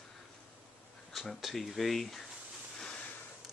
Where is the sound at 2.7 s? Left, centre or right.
Centre.